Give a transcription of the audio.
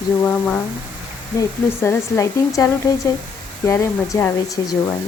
જોવામાં ને એટલું સરસ લાઇટિંગ ચાલુ થઈ જાય ત્યારે મજા આવે છે જોવાની.